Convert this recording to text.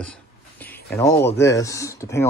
And all of this, depending